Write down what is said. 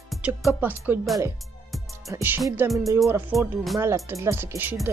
Csak kapaszkodj belé. És hidd el, minden jóra fordul, melletted leszek, és hidd el.